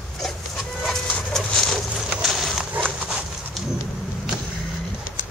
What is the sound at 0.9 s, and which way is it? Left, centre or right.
Dog, centre.